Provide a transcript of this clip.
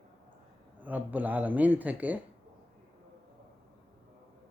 রব্বুল আলামিন থেকে।